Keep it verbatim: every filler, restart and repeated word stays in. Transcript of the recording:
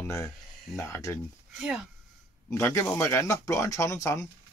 Nageln. Ja. Und dann gehen wir mal rein nach Blois und schauen uns an,